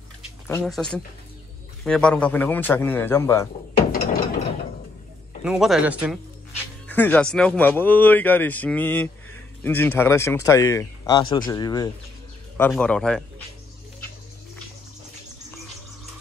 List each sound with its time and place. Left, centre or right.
0.5 s speech: centre
3.7 s ratchet: left
5.4 s speech: centre